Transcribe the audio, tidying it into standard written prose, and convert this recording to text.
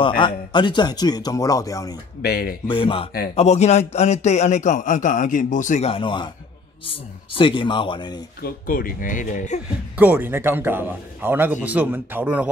啊！你这水会全部漏掉呢？袂咧。袂嘛？啊，无紧按呢底按呢讲，按讲按紧无洗甲按怎？洗加麻烦的呢。个人的彼个。个人的感觉嘛。好，那个不是我们讨论的话。